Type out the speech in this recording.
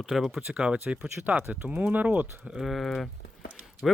Треба поцікавитися і почитати. Тому, народ, ви.